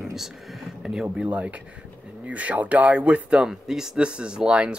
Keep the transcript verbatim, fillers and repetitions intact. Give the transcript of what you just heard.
And he'll be like, and you shall die with them. These, this is lines.